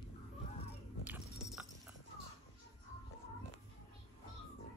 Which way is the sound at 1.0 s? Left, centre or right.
Centre.